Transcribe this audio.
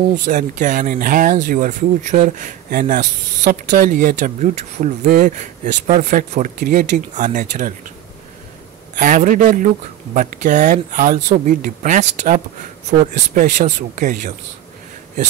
And can enhance your future in a subtle yet a beautiful way. Is perfect for creating a natural everyday look, but can also be dressed up for special occasions.